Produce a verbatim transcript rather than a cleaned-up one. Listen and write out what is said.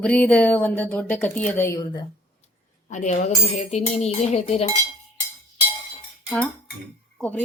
ಕೊಬ್ಬರಿದ ಒಂದು ದೊಡ್ಡ ಕತಿ ಅದ ಇವ್ರದ್ದು. ಅದು ಯಾವಾಗಾದ್ರೂ ಹೇಳ್ತೀನಿ, ನೀನು ಈಗ ಹೇಳ್ತೀರಾ? ಹಾಂ, ಕೊಬ್ಬರಿ.